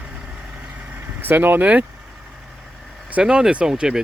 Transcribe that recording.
Ksenony? Ksenony są u ciebie,